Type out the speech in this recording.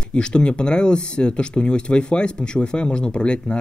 И что мне понравилось, то, что у него есть Wi-Fi, с помощью Wi-Fi можно управлять на